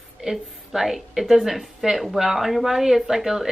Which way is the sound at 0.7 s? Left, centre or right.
Centre.